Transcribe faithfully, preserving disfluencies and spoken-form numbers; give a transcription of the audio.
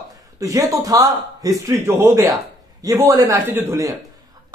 तो ये तो था हिस्ट्री जो हो गया, ये वो वाले मैच थे जो धुले हैं।